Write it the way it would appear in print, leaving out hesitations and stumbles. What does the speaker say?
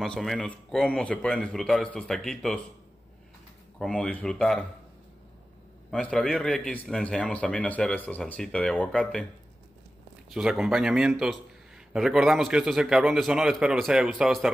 Más o menos cómo se pueden disfrutar estos taquitos, cómo disfrutar nuestra birria. Aquí le enseñamos también a hacer esta salsita de aguacate, sus acompañamientos. Les recordamos que esto es El Cabrón de Sonora. Espero les haya gustado esta